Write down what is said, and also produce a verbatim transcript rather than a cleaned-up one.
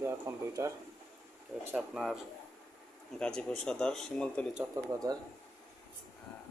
Computer হচ্ছে আপনার গাজীপুর সদর শিমুলতলী চত্বর বাজার।